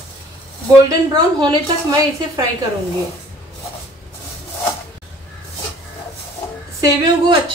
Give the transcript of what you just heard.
Golden brown होने तक मैं इसे फ्राई करूंगी। सेवियों को।